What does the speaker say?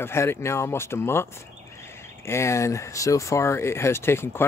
I've had it now almost a month, and so far it has taken quite